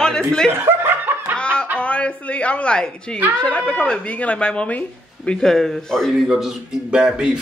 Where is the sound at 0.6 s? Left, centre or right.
Right.